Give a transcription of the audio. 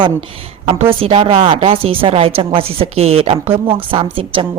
อำเภอศรีดาราช ราศีสไลยจังหวัดศรีสะเกษอำเภอม่วง30จังห